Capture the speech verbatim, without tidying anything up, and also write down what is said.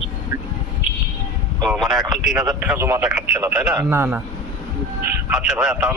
ও, মানে এখন তিন হাজার টাকা জমা দেখাচ্ছে না, তাই না? না না। আচ্ছা ভাইয়া, তাহলে।